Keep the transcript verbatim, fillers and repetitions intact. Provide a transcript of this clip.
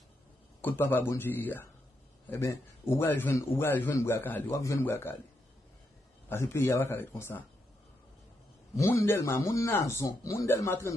Kote papa Bondye ya. Eh ben, ou pral jwenn, ou pral jwenn bra kale, ou ap jwenn bra kale. Parce que peyi a pa ka ret konsa. Moun Delma, moun Nazon, moun Delma.